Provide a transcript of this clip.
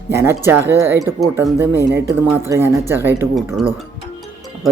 ഞാൻ അച്ചാറ് ആയിട്ട് കൂട്ടുന്നത് മെയിനായിട്ട് ഇത് മാത്രമേ ഞാൻ അച്ചാറായിട്ട് കൂട്ടുള്ളൂ. അപ്പോൾ